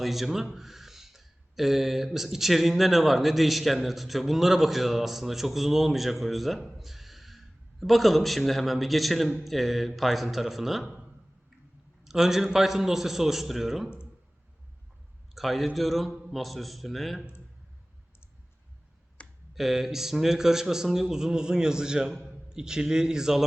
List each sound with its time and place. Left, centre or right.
0.0 s speech: centre
12.0 s speech: centre
15.4 s speech: centre
19.2 s a sound: centre
19.5 s a man's voice: centre